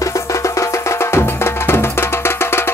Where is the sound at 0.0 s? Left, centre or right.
Left.